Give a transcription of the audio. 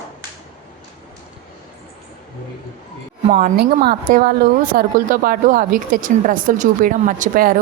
Morning మా అత్తయ్య వాళ్ళు సరుకులతో పాటు హవికి తెచ్చిన డ్రెస్సులు చూపించడం మర్చిపోయారు.